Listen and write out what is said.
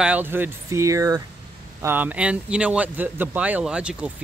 Childhood fear, and you know what, the biological fear.